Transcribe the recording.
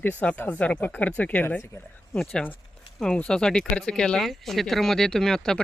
ते 7,000 रुपये खर्च केला आहे. खर्च केला. अच्छा, ऊसासाठी खर्च केला. क्षेत्रामध्ये तुम्ही आता.